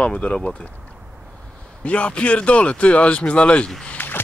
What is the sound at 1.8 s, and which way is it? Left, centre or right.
Speech, left.